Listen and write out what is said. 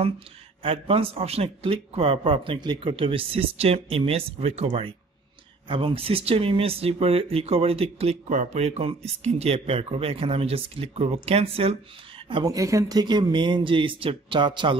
Advance অপশনে click করার পর আপনাকে ক্লিক করতে হবে system image recovery, এবং সিস্টেম ইমেজ রিকভারিতে ক্লিক করার পর এরকম স্ক্রিনটি অ্যাপিয়ার করবে। এখানে আমি জাস্ট ক্লিক করব ক্যান্সেল, এবং এখান থেকে মেইন যে স্টেপটা চালু।